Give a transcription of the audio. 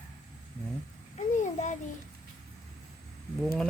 Ano yun, Daddy? Bunga.